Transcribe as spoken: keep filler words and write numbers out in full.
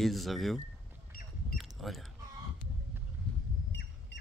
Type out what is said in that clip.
Beleza, viu? Olha.